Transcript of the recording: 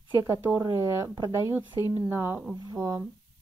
Те, которые продаются именно в